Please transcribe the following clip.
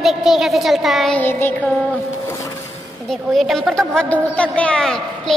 देखते हैं कैसे चलता है। ये देखो देखो, ये डंपर तो बहुत दूर तक गया है।